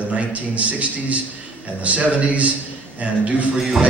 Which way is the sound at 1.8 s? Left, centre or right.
Right.